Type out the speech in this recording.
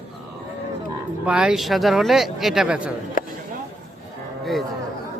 22,000 হলে এটা বেচাবে। এই যে।